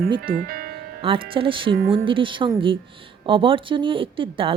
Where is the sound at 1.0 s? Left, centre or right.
Right.